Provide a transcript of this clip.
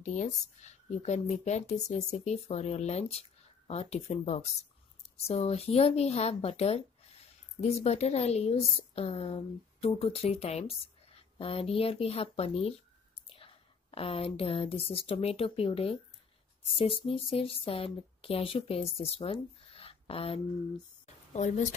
Ingredients. You can prepare this recipe for your lunch or tiffin box. So here we have butter. This butter I'll use 2 to 3 times. And here we have paneer, and this is tomato puree, sesame seeds and cashew paste, this one, and almost.